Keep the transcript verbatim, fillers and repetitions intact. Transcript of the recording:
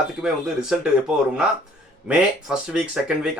எல்லாத்துக்குமே வந்து ரிசல்ட் எப்போ வரும்னா May first week, second week.